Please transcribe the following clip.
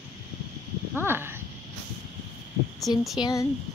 啊，今天。